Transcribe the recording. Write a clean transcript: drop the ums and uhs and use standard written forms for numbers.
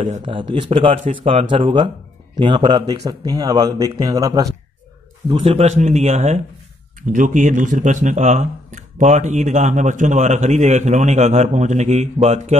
जाता है। तो इस प्रकार से इसका आंसर होगा। तो यहाँ पर आप देख सकते हैं। अब देखते हैं अगला प्रश्न। दूसरे प्रश्न में दिया है, जो कि है दूसरे प्रश्न का पाठ ईदगाह में बच्चों द्वारा खरीदे गए खिलौने का घर पहुंचने के बाद क्या।